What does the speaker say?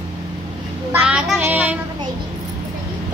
आज है।